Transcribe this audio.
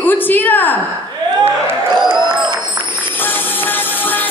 Uchida.